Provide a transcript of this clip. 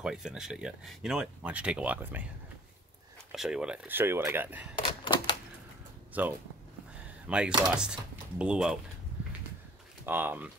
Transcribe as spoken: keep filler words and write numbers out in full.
Quite finished it yet. You know what? Why don't you take a walk with me? I'll show you what I show you what I got. So, my exhaust blew out. Um,